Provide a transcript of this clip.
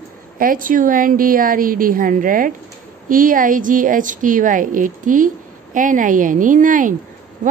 HUNDRED 100, EIGHTY 80, NINE 9.